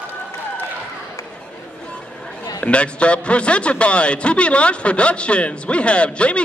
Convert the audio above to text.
Next up, presented by TB Lounge Productions, we have Jamie